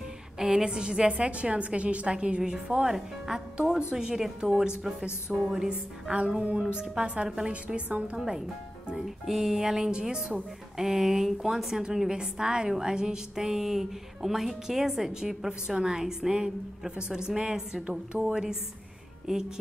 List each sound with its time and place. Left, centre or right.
0.4 s a woman's voice: centre
7.6 s a woman's voice: right
8.3 s a woman's voice: centre